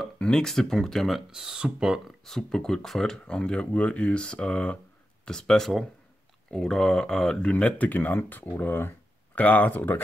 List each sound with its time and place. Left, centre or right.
0.2 s speech: centre
1.3 s speech: centre
2.2 s speech: centre; by 10.0 s left